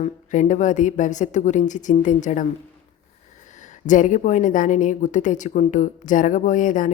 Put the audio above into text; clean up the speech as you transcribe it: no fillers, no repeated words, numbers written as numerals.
రెండవది భవిష్యత్తు గురించి చింతించడం. జరిగిపోయిన దానిని గుర్తు తెచ్చుకుంటూ జరగబోయే దాని.